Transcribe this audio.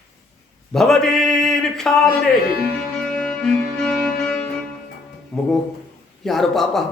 ಭವತೀ ಭಿಕ್ಷಾಂದೇಹಿ. ಮಗು ಯಾರು ಪಾಪ?